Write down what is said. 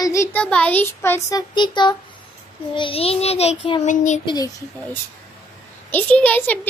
जल्दी तो बारिश पड़ सकती। तो ये देखिए, हमने देखिए गाइस, इसकी गाइस।